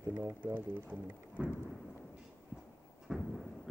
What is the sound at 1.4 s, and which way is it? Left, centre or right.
Thunder, right.